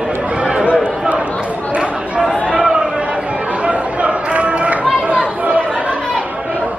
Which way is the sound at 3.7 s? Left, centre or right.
Right.